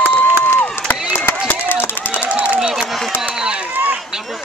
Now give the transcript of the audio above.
Gain 10 on the play, tackle made by number 5. Number